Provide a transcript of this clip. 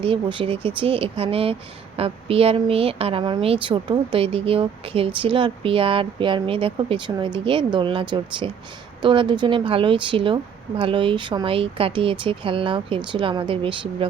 দিয়ে বসে রেখেছি। এখানে পিয়ার মেয়ে আর আমার মেয়ে ছোট, তো এদিকে ও খেলছিল, আর পিয়ার মেয়ে দেখো পেছন ওইদিকে দোলনা চড়ছে। তো ওরা দুজনে ভালোই ছিল, ভালোই সময় কাটিয়েছে, খেলনাও খেলছিল, আমাদের বেশি।